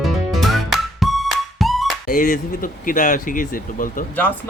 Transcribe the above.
এই রেসিপি তো কিটা শিখেছে একটু বলতো? জাস্ট।